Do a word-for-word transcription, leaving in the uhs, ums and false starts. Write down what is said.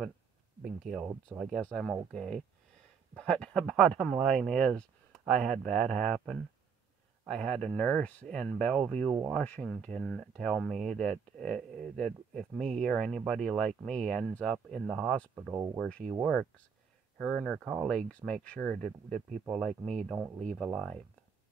Been killed, so I guess I'm okay. But the bottom line is, I had that happen. I had a nurse in Bellevue, Washington, tell me that, uh, that if me or anybody like me ends up in the hospital where she works, her and her colleagues make sure that, that people like me don't leave alive.